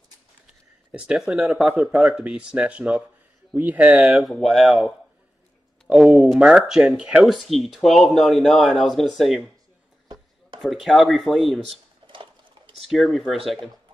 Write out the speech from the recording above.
It's definitely not a popular product to be snatching up. We have, wow. Oh, Mark Jankowski, $12.99. I was going to say for the Calgary Flames. Scared me for a second.